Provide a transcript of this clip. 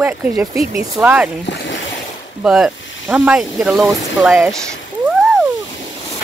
Wet because your feet be sliding. But I might get a little splash. Woo!